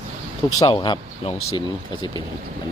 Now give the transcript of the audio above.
ทุกเช้าครับหนองสิมก็จะเป็นบรร